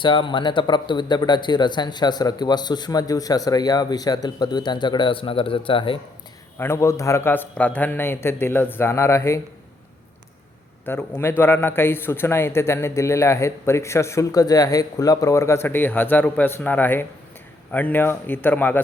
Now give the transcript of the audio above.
मान्यताप्राप्त विद्यापीठाची रसायनशास्त्र किंवा सूक्ष्मजीवशास्त्र या विषयातील पदवी त्यांच्याकडे असणं गरजेचं आहे. अनुभवधारकास प्राधान्य येथे दिलं जाणार आहे. तर उमेदवारांना काही सूचना येथे त्यांनी दिलेल्या आहेत. परीक्षा शुल्क जे आहे, खुला प्रवर्गासाठी 1000 रुपये असणार आहे. अन्य इतर मागास.